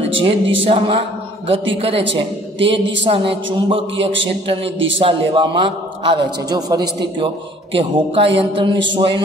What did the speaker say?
જે દિશામાં ગતિ કરે છે તે દિશાને ચુંબકીય ક્ષેત્રની દિશા લેવામાં આવે છે. જો ફરીથી કહો કે હોકા યંત્રની સોયનો